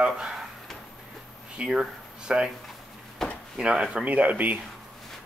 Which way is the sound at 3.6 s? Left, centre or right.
Centre.